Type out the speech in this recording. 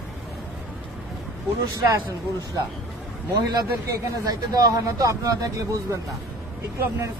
পুরুষরা আসেন, পুরুষরা। মহিলাদেরকে এখানে যাইতে দেওয়া হয় না, তো আপনারা দেখলে বুঝবেন না। একটু আপনারা।